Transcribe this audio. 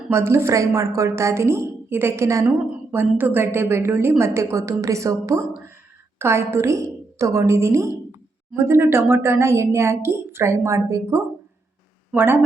ಮೊದಲು ಫ್ರೈ ಮಾಡ್ಕೊಳ್ತಾ ಇದ್ದೀನಿ. ಇದಕ್ಕೆ ನಾನು ಒಂದು ಗಡ್ಡೆ ಬೆಳ್ಳುಳ್ಳಿ ಮತ್ತು ಕೊತ್ತಂಬರಿ ಸೊಪ್ಪು, ಕಾಯಿ ತುರಿ ತೊಗೊಂಡಿದ್ದೀನಿ. ಮೊದಲು ಟೊಮೊಟೊನ ಎಣ್ಣೆ ಹಾಕಿ ಫ್ರೈ ಮಾಡಬೇಕು. ಒಣ.